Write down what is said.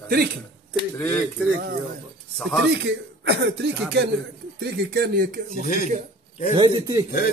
تريكي. تريكي. تريكي كان هادي تريكي.